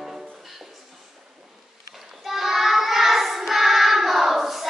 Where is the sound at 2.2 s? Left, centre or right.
Centre.